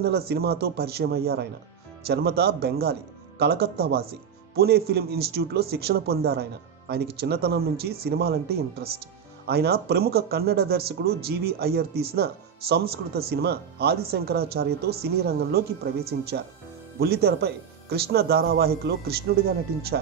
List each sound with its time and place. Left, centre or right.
0.0 s speech: right